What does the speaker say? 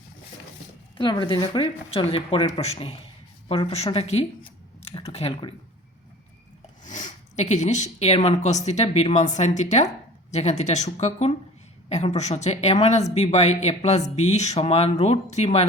তাহলে আমরা দেরি না করে চলে যাই পরের প্রশ্নে। পরের প্রশ্নটা কি একটু খেয়াল করি। একই জিনিস, এ এর মান কস থিটা, বির মান সাইন থিটা, যেখানে থিটা সূক্ষ্মকোণ। এখন প্রশ্ন হচ্ছে a minus b by a plus b সমান √3।